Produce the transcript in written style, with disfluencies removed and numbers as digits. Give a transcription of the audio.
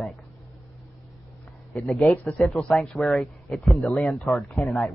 Think? It negates the central sanctuary. It tended to lend toward Canaanite.